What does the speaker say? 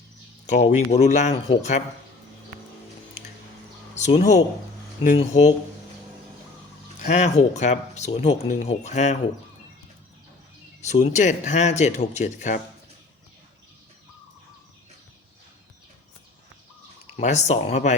ก็วิ่งบนรุ่นล่าง 6 ครับ 06 16 56 ครับ 06 16 56 07 57 67 ครับ มา2เข้าไป